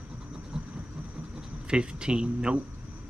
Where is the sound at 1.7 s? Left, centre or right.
Centre.